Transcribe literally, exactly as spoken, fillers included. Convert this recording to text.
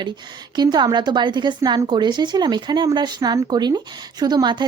কিন্তু আমরা তো বাড়ি থেকে স্নান করে এসেছিলাম, এখানে আমরা স্নান করিনি, শুধু মাথায়।